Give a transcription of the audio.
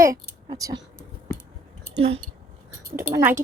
আচ্ছা না, এটা তোমার নাইটি।